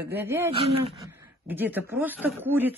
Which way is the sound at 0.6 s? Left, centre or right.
Right.